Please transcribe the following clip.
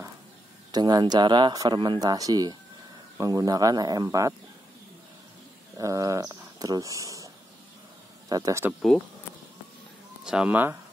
Dengan cara fermentasi menggunakan EM4, terus tetes tebu sama.